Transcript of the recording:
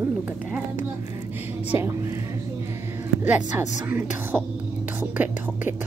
Look at that. So, let's have some talk.